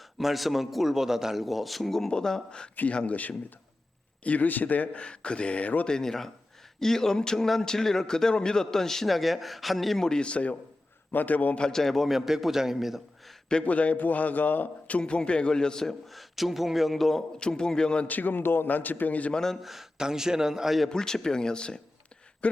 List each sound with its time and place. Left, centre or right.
0.2 s a man's voice: centre
2.9 s a man's voice: left
5.0 s a man's voice: left
5.9 s speech: centre
10.1 s a man's voice: left
11.1 s a man's voice: left
11.6 s a man's voice: centre
13.7 s a man's voice: left; by 16.0 s centre
16.1 s a man's voice: centre
17.3 s speech: centre
18.1 s a man's voice: left
19.3 s speech: centre
19.6 s a man's voice: centre
20.9 s speech: centre